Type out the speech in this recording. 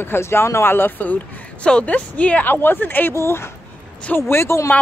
Because y'all know I love food. So this year I wasn't able to wiggle my